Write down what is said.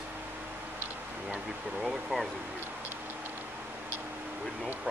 And we put all the cars in here with no problem.